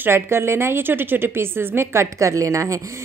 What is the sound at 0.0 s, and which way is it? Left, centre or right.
Speech, right.